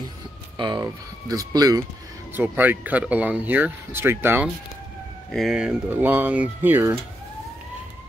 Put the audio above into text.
Of this blue, so we'll probably cut along here, straight down, and along here.